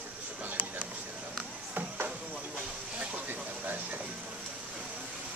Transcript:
Ce qu'on a mis la poussière là. À côté de la page, chérie.